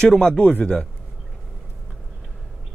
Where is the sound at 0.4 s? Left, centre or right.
Left.